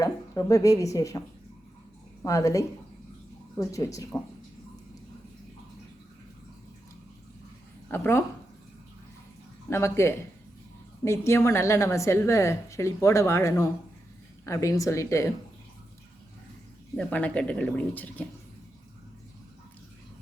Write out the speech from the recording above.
ரொம்பவே விசேஷம். மாதுளை உரித்து வச்சுருக்கோம். அப்புறம் நமக்கு நித்தியமும் நல்லா நம்ம செல்வ செழிப்போடு வாழணும் அப்படின்னு சொல்லிட்டு இந்த பணக்கட்டுகள் இப்படி வச்சுருக்கேன்.